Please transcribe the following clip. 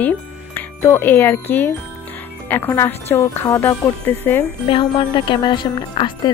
তো এই আর কি, এখন আসছে, ও খাওয়া দাওয়া করতেছে। মেহমানরা ক্যামেরার সামনে আসতে